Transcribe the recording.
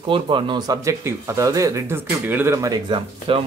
Score பண்ணணும், subjective, அதாவது descriptive எழுதுகிற மாதிரி எக்ஸாம். டேர்ம்.